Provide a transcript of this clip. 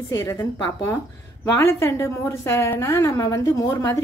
செய்கிறதுன்னு பார்ப்போம். வாழைத்தண்டு மோர் நம்ம வந்து மோர் மாதிரி.